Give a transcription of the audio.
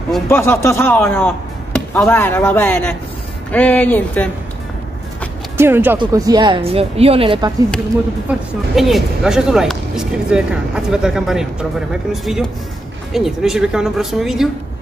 Un po' sottotono. Va bene, va bene. E niente. Io non gioco così, eh. Io nelle partite sono molto più forte. E niente, lasciate un like, iscrivetevi al canale, attivate la campanella per non fare mai più nessun video. E niente, noi ci becchiamo nel prossimo video.